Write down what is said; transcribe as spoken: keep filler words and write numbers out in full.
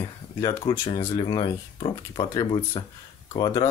Для откручивания заливной пробки потребуется квадрат.